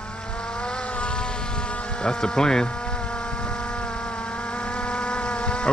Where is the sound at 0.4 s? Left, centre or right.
Left.